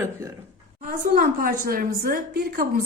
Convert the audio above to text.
Bırakıyorum. Fazla olan parçalarımızı bir kabımıza